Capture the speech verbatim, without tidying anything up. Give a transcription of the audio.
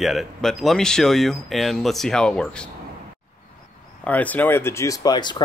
Get it. But let me show you and let's see how it works. All right, so now we have the JuicEBike's.